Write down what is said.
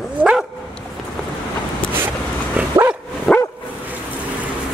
(no speech)